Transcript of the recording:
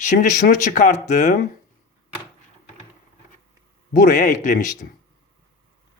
Şimdi şunu çıkarttım. Buraya eklemiştim.